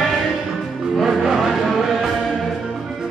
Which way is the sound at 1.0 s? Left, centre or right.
Centre.